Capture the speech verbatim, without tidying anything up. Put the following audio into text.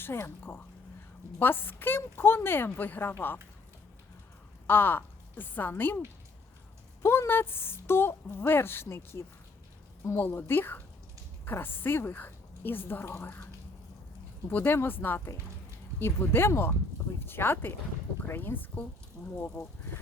Шенко баским конем вигравав, а за ним понад сто вершників, молодих, красивих і здорових. Будемо знати і будемо вивчати українську мову.